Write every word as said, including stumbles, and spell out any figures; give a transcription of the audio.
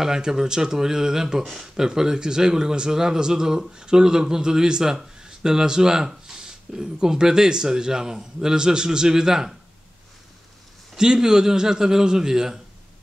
Anche per un certo periodo di tempo, per parecchi secoli, considerata solo, solo dal punto di vista della sua completezza, diciamo, della sua esclusività, tipico di una certa filosofia.